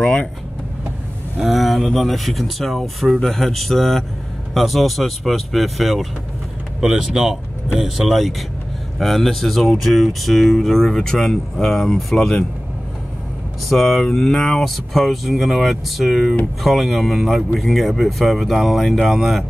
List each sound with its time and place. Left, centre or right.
0.0 s speech: centre
1.4 s speech: centre
13.7 s speech: centre